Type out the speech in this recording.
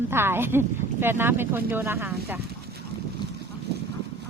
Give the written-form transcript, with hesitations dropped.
ถ่าย แฟนน้ำเป็นคนโยนอาหารจ้ะ